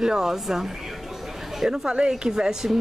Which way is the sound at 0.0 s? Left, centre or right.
Centre.